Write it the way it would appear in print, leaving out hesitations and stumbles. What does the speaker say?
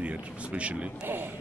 Especially.